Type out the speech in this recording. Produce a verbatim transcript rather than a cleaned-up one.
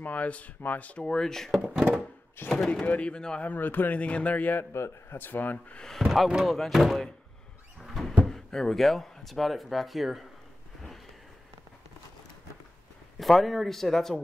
Maximized my storage, which is pretty good, even though I haven't really put anything in there yet, but that's fine. I will eventually. There we go. That's about it for back here. If I didn't already say, that's a